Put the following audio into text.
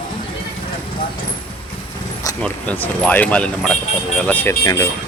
ನೋಡಿ ಫ್ರೆಂಡ್ಸ್, ವಾಯು ಮಾಲಿನ್ಯ ಮಾಡಕತ್ತಾರೆ ಇವರೆಲ್ಲ ಸೇರ್ಕೊಂಡು.